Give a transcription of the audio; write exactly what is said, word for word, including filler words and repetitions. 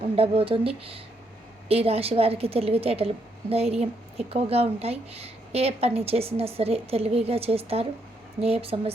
ఉండబోతుంది. ఈ రాశి వారికి తెలివితేటలు, ధైర్యం ఎక్కువగా ఉంటాయి. ఏ పని చేసినా సరే తెలివిగా చేస్తారు. ఏ సమస్య.